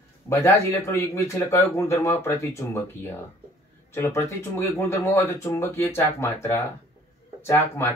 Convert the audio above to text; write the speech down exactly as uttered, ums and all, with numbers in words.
બધા જ ઇલેક્ટ્રોન યુગ્મિત છે એટલે કયો ગુણધર્મ? પ્રતિચુંબકીય. ચલો, પ્રતિચુંબકીય ગુણધર્મ હોય તો ચુંબકીય ચાક માત્રા, ચાક માત્રા.